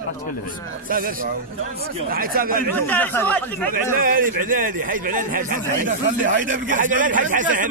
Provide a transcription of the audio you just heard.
صافي صافي، بعنا هذه، بعنا هذه، حيد بعنا الحاج حسن. خلي حيد. حيد بعنا الحاج حسن.